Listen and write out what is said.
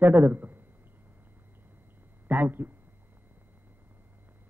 ചേട്ടാ ഇതെടുത്തോ. Thank you.